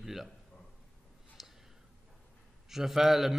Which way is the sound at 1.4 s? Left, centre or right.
Centre.